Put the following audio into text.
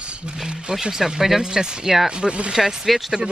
В общем, все, пойдем сейчас. Я выключаю свет, чтобы